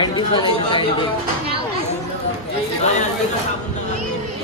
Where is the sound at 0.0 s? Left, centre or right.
Centre.